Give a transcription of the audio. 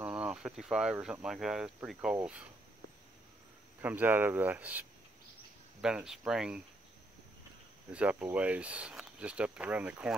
Don't know, 55 or something like that. It's pretty cold. Comes out of the Bennett Spring, is up a ways, just up around the corner.